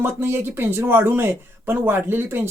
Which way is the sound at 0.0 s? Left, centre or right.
Right.